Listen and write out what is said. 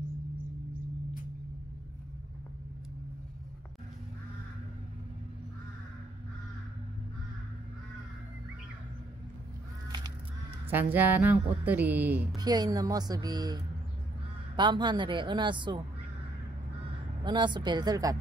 잔잔한 꽃들이 피어있는 모습이 밤하늘의 은하수 별들 같.